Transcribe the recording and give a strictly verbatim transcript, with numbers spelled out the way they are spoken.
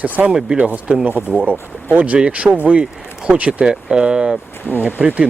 Саме біля гостинного двору. Отже, якщо ви хочете е, прийти.